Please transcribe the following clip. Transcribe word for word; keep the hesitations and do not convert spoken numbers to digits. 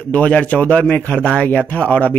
दो हज़ार चौदह में खरीदाया गया था और अभी।